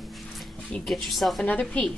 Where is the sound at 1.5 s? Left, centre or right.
Centre.